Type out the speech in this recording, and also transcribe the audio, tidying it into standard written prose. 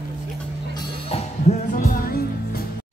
There's a light.